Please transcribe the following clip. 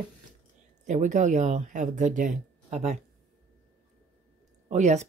There we go, y'all. Have a good day. Bye-bye. Oh, yes.